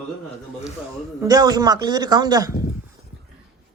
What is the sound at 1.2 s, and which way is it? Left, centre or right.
Speech, centre.